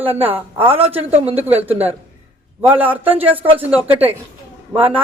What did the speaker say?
అన్న ఆలోచనతో ముందుకు వెళ్తున్నారు. వాళ్ళు అర్థం చేసుకోవాల్సింది ఒక్కటే, మా.